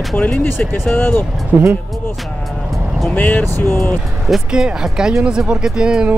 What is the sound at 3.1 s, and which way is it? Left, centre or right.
Speech, left.